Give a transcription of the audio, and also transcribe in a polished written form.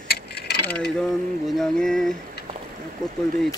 자, 이런 문양의 꽃들도.